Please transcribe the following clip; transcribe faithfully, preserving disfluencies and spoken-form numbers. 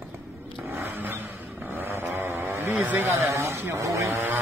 Lisa, hein, galera? Motinha boa, hein?